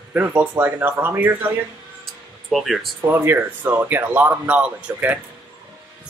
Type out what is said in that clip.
Been with Volkswagen now for how many years now, Ian? 12 years. 12 years. So again, a lot of knowledge, okay?